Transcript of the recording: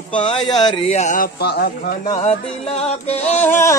Pyorrhoea पाखना दिला के।